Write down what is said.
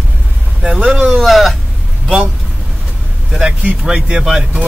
That little bump that I keep right there by the door.